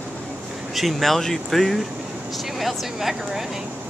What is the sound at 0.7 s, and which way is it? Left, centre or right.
Speech, centre.